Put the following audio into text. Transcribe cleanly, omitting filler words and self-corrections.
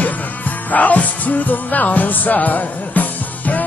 Cross to the mountainside.